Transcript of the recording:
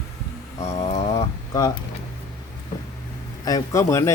อ๋อ ก็ ไอ้ก็เหมือนใน